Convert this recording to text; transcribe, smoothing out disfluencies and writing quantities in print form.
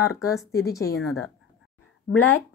Park സ്ഥിതി ചെയ്യുന്നത്. Black.